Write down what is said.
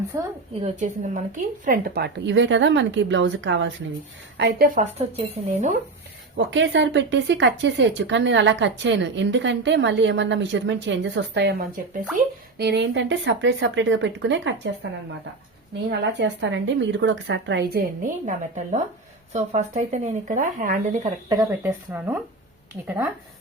ఇది వచ్చేసింది మనకి ఫ్రంట్ పార్ట్. ఇవే కదా మనకి బ్లౌజ్ కావాల్సినవి. అయితే ఫస్ట్ వచ్చేసి నేను ఒకేసారి పెట్టేసి కట్ చేసేయచ్చు, కానీ నేను అలా కట్ చేయను. ఎందుకంటే మళ్ళీ ఏమన్నా మెజర్మెంట్ చేంజెస్ వస్తాయేమో అని చెప్పేసి నేనేంటంటే సపరేట్ సపరేట్గా పెట్టుకునే కట్ చేస్తాను అనమాట. నేను అలా చేస్తానండి, మీరు కూడా ఒకసారి ట్రై చేయండి నా మెథడ్లో. సో ఫస్ట్ అయితే నేను ఇక్కడ హ్యాండ్ని కరెక్ట్గా పెట్టేస్తున్నాను ఇక్కడ.